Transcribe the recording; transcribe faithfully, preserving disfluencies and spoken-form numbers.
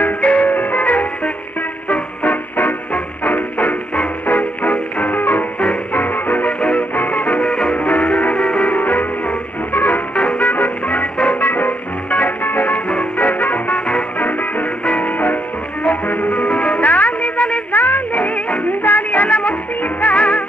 Dale, dale, dale, dale a la mocita.